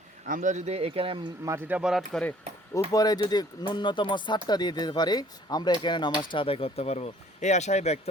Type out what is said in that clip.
আমরা যদি এখানে মাটিটা ভরাট করে উপরে যদি ন্যূনতম ছাদটা দিয়ে দিতে পারি, আমরা এখানে নামাজটা আদায় করতে পারবো, এই আশায় ব্যক্ত।